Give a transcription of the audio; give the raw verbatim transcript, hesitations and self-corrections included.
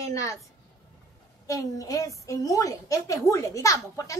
En las, en, es, en hule, este es hule, digamos, porque